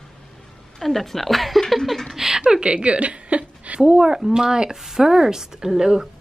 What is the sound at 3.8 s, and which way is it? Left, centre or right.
A woman's voice, centre.